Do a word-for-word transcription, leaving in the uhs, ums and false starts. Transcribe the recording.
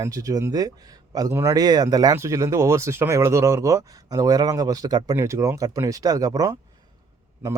Land சுவிட்ச் வந்து அதுக்கு முன்னாடியே அந்த லேண்ட் சுவிட்சிலேருந்து ஒவ்வொரு சிஸ்டமும் எவ்வளோ தூரம் இருக்கோ அந்த ஒயரை நாங்கள் ஃபஸ்ட்டு கட் பண்ணி வச்சுக்கிறோம். கட் பண்ணி வச்சுட்டு அதுக்கப்புறம் நம்ம.